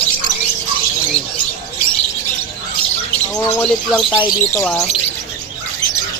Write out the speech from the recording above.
Nangungulit lang tayo dito ah.